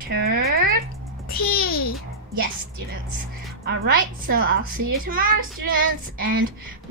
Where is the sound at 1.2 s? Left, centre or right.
Left.